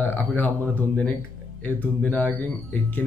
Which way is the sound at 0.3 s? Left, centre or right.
Left.